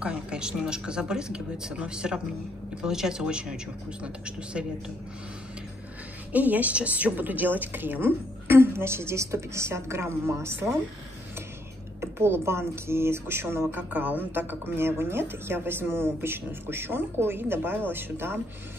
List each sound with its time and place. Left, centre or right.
0.0 s a woman's voice: centre
6.3 s a woman's voice: right
12.0 s speech: right
13.7 s a woman's voice: right